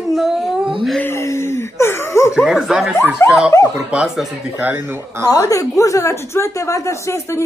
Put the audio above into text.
No. Znači, možeš zamisliš kao upropastio sam ti haljinu, a... A ovde je gužva, znači čujete valjda 600 njih.